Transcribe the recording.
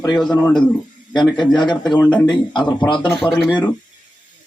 ప్రయోజనం ఉండదు. కనుక జాగ్రత్తగా ఉండండి. అసలు ప్రార్థన పరులు మీరు.